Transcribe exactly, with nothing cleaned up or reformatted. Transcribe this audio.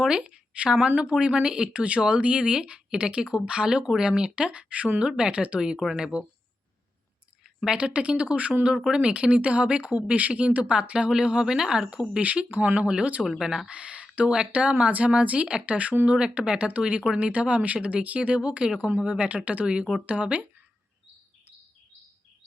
পরে সামান্য পরিমাণে একটু জল দিয়ে দিয়ে এটাকে খুব ভালো করে আমি একটা সুন্দর ব্যাটার তৈরি করে নেব। ব্যাটারটা কিন্তু খুব সুন্দর করে মেখে নিতে হবে, খুব বেশি কিন্তু পাতলা হলেও হবে না আর খুব বেশি ঘন হলেও চলবে না। তো একটা মাঝামাঝি একটা সুন্দর একটা ব্যাটার তৈরি করে নিতে হবে। আমি সেটা দেখিয়ে দেবো কীরকমভাবে ব্যাটারটা তৈরি করতে হবে।